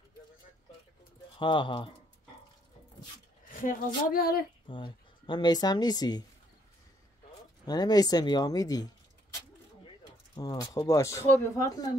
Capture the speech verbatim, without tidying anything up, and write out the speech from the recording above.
ها ها. خیلی غذا بیاره. آره. من میسم نیستی؟ من میسمی آمیدی. آه خب باش. خب فاطمه.